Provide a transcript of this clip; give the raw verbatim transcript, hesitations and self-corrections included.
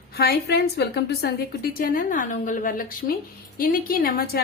Hi friends, welcome to Sandhya Kutty channel. நான் உங்கள் வரலட்சுமி. இன்னைக்கு நம்ம.